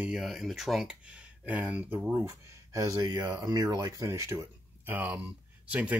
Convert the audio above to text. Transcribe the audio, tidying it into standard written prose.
In the trunk and the roof has a mirror-like finish to it. Same thing.